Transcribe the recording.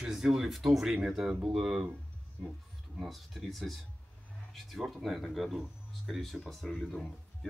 Сделали в то время, это было, ну, у нас в 34-м, наверное, году, скорее всего, построили дом.